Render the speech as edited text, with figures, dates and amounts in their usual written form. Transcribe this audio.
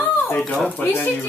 They don't, but then you